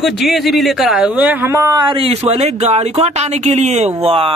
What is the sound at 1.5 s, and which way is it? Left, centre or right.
Speech, right.